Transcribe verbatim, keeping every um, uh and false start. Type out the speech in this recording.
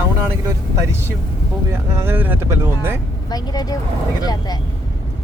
Town ആണെങ്കിൽ ഒരു തരിശ് ഭൂമി, അങ്ങനെ ഒരു സെറ്റപ്പല്ലേ തോന്നുന്നേ. ഭയങ്കര ഒരു ഇല്ലാത്ത.